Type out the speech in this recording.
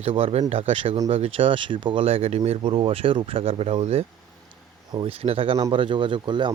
নিতে পারবেন ঢাকা সেগুনবাগিচা শিল্পকলা একাডেমির পূর্ব পাশে রূপসা কার্পেট হাউসে। ও স্ক্রিনে থাকা নাম্বারে যোগাযোগ করলে।